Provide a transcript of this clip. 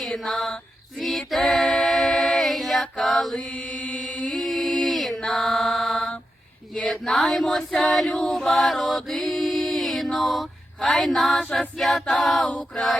Цвіте, як калина. Єднаймося, люба родино, хай наша свята Україна.